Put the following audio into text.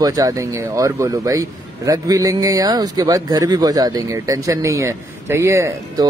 पहुंचा देंगे। और बोलो भाई, रख भी लेंगे यहाँ, उसके बाद घर भी पहुंचा देंगे, टेंशन नहीं है। सही है। तो।